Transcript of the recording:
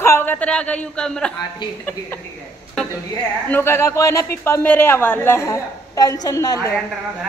खाओगा तेरे आगे you camera. हाँ, ठीक है, ठीक है, ठीक है। नु कहेगा, कोई ना, पीपा मेरे हवाले है, टेंशन ना ले।